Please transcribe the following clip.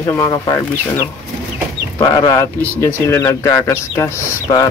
Sa mga ka-Firebase, ano, para at least dyan sila nagkakaskas para.